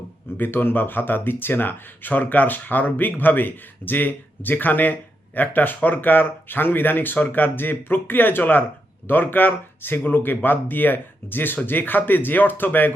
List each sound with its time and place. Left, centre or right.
0.3 s speech: left